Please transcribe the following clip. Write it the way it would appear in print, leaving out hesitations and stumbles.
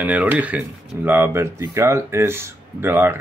En el origen, la vertical es de la